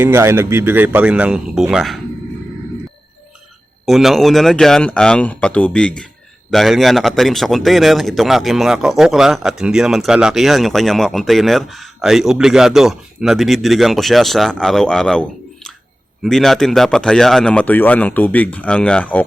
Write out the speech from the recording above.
Nga ay nagbibigay pa rin ng bunga. Unang-una na dyan ang patubig. Dahil nga nakatanim sa container, itong aking mga okra at hindi naman kalakihan yung kanyang mga container, ay obligado na dinidiligan ko siya sa araw-araw. Hindi natin dapat hayaan na matuyuan ng tubig ang okra.